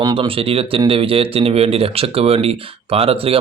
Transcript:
സ്വന്തം ശരീരത്തിന്റെ വിജയത്തിന് വേണ്ടി, രക്ഷയ്ക്ക് വേണ്ടി പാരത്രിക.